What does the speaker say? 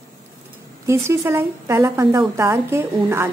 तीसरी सिलाई, पहला फंदा उतार के ऊन आगे।